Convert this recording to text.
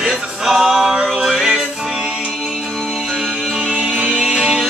It's a faraway field.